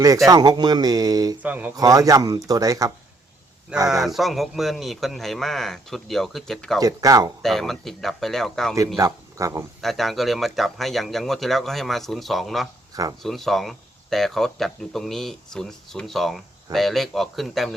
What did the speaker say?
เลขซ่อง60,000นี่ ซ่องหก ขอย้ำตัวใดครับ อาจารย์ ซ่อง60,000นี่เพิ่นให้มาชุดเดียวคือ79 79 แต่มันติดดับไปแล้ว9ไม่มี ติดดับครับผม อาจารย์ก็เลยมาจับให้อย่างงวดที่แล้วก็ให้มา02เนาะ ครับ 02แต่เขาจัดอยู่ตรงนี้002แต่เลขออกขึ้นแต้ม